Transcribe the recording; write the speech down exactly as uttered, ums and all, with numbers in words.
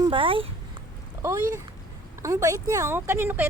Bay. Oy, ang bait niya oh. Kanino kaya?